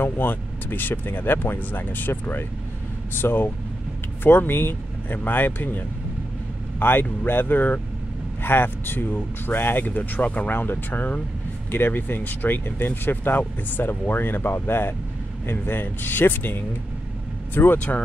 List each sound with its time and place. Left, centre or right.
0.0 s speech: left
17.7 s speech: left